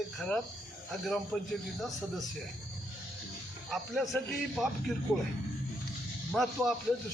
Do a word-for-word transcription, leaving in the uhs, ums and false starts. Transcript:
खरात हा ग्रामपंचायतीचा सदस्य आहे. आपल्यासाठी ही बाब किरकोळ आहे, महत्त्व आपल्या दृष्टी.